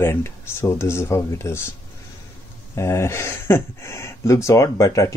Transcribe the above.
End. So this is how it is. Looks odd, but at